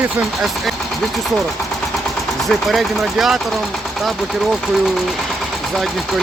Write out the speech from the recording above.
Lifan SE 240 з переднім радіатором та блокировкою задніх коліс.